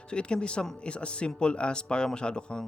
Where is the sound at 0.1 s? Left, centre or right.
Centre.